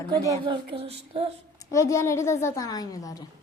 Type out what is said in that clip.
Bu kadar arkadaşlar. Ve diğerleri de zaten aynıları.